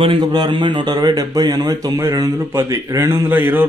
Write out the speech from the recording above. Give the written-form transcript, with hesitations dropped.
ఇంకా ప్రారంభమై 160, 70, 80, 90, 210, 220.